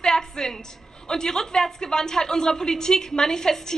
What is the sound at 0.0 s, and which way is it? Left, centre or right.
A woman's voice, centre.